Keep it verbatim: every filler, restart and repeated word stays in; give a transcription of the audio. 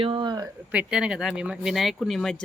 పెట్టాను కదా వినాయకుడి నిమజ్జనం.